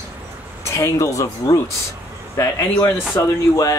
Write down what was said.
Tangles of roots that anywhere in the southern U.S.